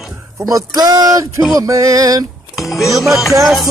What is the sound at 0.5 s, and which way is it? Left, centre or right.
Speech, right.